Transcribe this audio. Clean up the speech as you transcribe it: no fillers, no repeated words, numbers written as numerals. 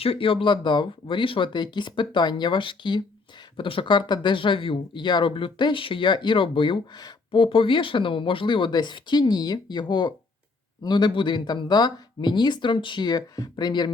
Що і обладав, вирішувати якісь питання важкі. Тому що карта дежавю. Я роблю те, що я і робив. По повішеному, можливо, десь в тіні його, ну, не буде він там, да, міністром чи прем'єр.